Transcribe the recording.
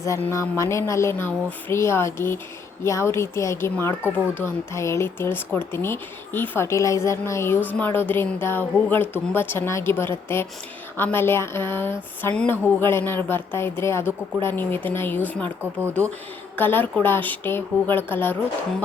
ಮನೆಯಲ್ಲೇ ನಾವು ಫ್ರೀಯಾಗಿ ಯಾವ ರೀತಿಯಾಗಿ ಮಾಡ್ಕೋಬೋದು ಅಂತ ಹೇಳಿ ತಿಳಿಸ್ಕೊಡ್ತೀನಿ. ಈ ಫರ್ಟಿಲೈಸರ್ನ ಯೂಸ್ ಮಾಡೋದ್ರಿಂದ ಹೂಗಳು ತುಂಬ ಚೆನ್ನಾಗಿ ಬರುತ್ತೆ. ಆಮೇಲೆ ಸಣ್ಣ ಹೂಗಳೇನಾದ್ರು ಬರ್ತಾಯಿದ್ದರೆ ಅದಕ್ಕೂ ಕೂಡ ನೀವು ಇದನ್ನು ಯೂಸ್ ಮಾಡ್ಕೋಬೋದು. ಕಲರ್ ಕೂಡ ಅಷ್ಟೇ, ಹೂಗಳ ಕಲರು ತುಂಬ.